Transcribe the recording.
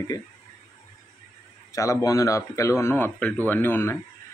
చాలా బాగుందండి. Optical 1, optical 2 అన్నీ ఉన్నాయి.